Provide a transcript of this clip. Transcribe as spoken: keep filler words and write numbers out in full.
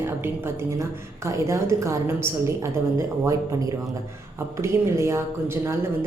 அப்படின்னு பார்த்தீங்கன்னா கா ஏதாவது காரணம் சொல்லி அதை வந்து அவாய்ட் பண்ணிடுவாங்க. அப்படியும் இல்லையா, கொஞ்ச நாளில் வந்து.